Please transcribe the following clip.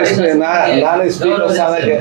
ನಾನೇ ಸ್ಪೀಕರ್ ಸ್ಥಾನಕ್ಕೆ.